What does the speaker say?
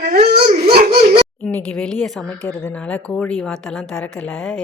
இன்றைக்கி வெளியே சமைக்கிறதுனால கோழி வாத்தெல்லாம் திறக்கலை.